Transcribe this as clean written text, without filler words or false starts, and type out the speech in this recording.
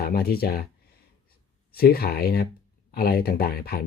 ามารถที่จะ ซื้อขายนะครับอะไรต่างๆผ่าน